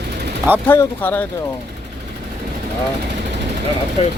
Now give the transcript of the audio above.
앞 타이어도 갈아야 돼요. 아, 난 앞타이어.